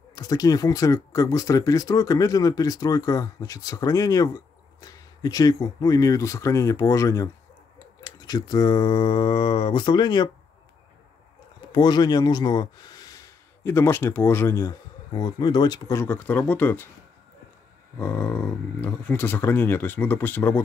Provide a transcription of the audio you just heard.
С такими функциями, как быстрая перестройка, медленная перестройка, значит, сохранение в ячейку, ну, имею в виду сохранение положения, значит, выставление положения нужного и домашнее положение. Вот. Ну и давайте покажу, как это работает. Функция сохранения. То есть мы, допустим, работаем.